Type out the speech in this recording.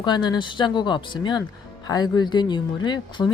보관하는 수장고가 없으면 발굴된 유물을 구매.